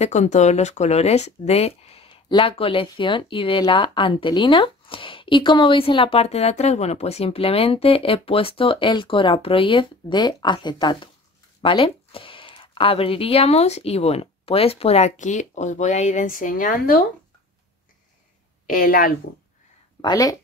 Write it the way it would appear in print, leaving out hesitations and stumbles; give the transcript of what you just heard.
Con todos los colores de la colección y de la Antolina. Y como veis en la parte de atrás, bueno, pues simplemente he puesto el Cora Project de acetato, ¿vale? Abriríamos y bueno, pues por aquí os voy a ir enseñando el álbum, ¿vale?